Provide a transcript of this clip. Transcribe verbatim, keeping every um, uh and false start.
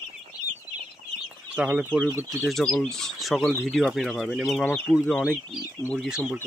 তাহলে পরবর্তীতে সকল সকল ভিডিও আপনারা পাবেন। এবং আমার পূর্বে অনেক মুরগি সম্পর্কে।